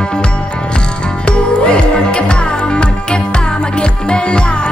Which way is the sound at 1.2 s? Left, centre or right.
Left.